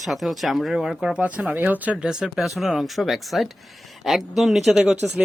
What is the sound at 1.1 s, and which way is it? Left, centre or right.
Speech, right.